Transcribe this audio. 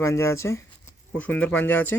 পাঞ্জা আছে, খুব সুন্দর পাঞ্জা আছে।